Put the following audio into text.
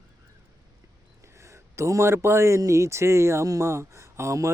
তোমার পায়ের নিচে আম্মা আমার।